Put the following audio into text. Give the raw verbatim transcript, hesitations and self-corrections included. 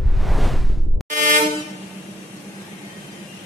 (no speech)